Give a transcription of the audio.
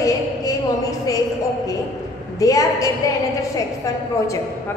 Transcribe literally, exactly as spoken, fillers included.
કે Mummy says, "Okay, they are at the another section, project."